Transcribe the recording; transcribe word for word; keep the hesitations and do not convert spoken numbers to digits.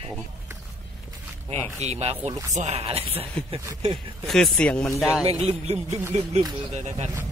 ผม แม่งขี่มาคนลุกซ่าเลยสัส คือเสียงมันได้ แม่งลืมลืมลืมลืมลืมเลยนะกัน